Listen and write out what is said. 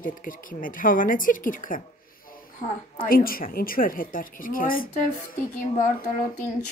Այդ գրքի մեջ։ Հավանեցի՞ր գիրքը։ Հա, այո։ Ինչը, ինչու էր հետաքրքիր քեզ։ Որովհետև Տիկին Բարտոլոտին։